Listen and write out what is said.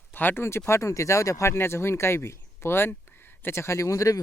फाटून ते फाटून ते जाऊ द्या, फाटण्याचं होईन काय बी, पण त्याच्या खाली उंदरं बी.